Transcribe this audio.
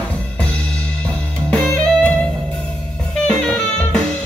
(no speech)